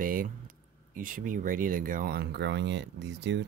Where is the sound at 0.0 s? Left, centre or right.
Right.